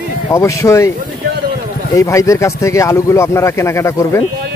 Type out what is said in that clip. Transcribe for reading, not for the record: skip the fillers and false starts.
অবশ্যই এই ভাইদের কাছ থেকে আলুগুলো আপনারা কেনাকাটা করবেন।